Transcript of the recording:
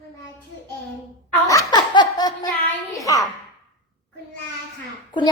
คุณยายชื่อแอน เอาคุณยายนี่ ค่ะ คุณยายค่ะ คุณ